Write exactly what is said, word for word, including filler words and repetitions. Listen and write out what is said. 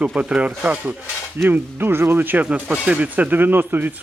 Патріархату. Їм дуже величезне спасибі. Це дев'яносто відсотків.